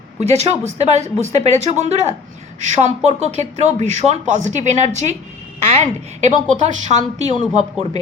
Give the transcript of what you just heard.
বুঝেছো? বুঝতে পেরেছো বন্ধুরা? সম্পর্ক ক্ষেত্রেও ভীষণ positive energy এবং কোথাও শান্তি অনুভব করবে।